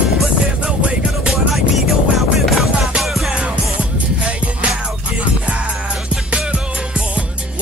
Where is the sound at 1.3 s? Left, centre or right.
Centre.